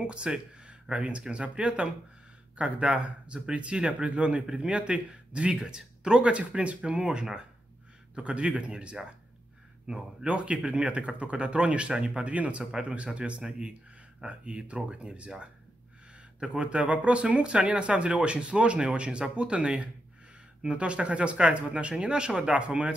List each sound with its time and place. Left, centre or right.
0.0 s a sound: right
0.9 s speech: right
5.6 s speech: centre
9.9 s speech: right
12.3 s speech: right
16.5 s speech: right